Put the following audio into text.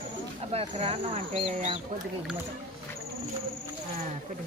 అబ్బా, అక్కడ అన్నం అంటే కొద్దిగా. కొద్దిగా.